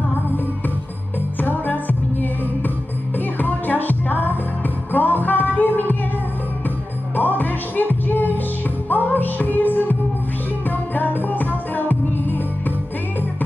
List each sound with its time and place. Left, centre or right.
1.4 s music: left
3.3 s music: left
7.2 s music: left
11.0 s music: left